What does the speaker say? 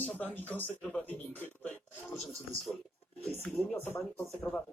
Osobami konsekrowanymi, mówię tutaj w dużym cudzysłowie. Z innymi osobami konsekrowanymi.